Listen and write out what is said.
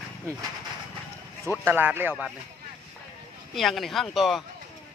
สุดตลาดแล้วบัดนี้ อิหยังกันนี่ ห้างต่อ